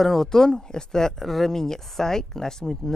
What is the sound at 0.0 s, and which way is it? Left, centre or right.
Speech, centre.